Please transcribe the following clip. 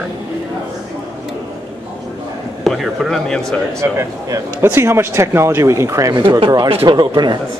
Well, here, put it on the inside. So. Okay, yeah. Let's see how much technology we can cram into a garage door opener. Let's